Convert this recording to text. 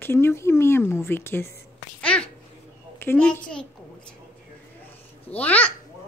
Can you give me a movie kiss? Ah. Can you? That's good. Yeah.